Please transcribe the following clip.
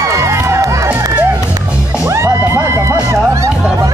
Falta, falta, falta, falta.